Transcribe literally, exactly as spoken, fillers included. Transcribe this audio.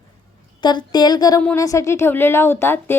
तर तेल गरम होण्यासाठी ठेवलेला होता. तेल.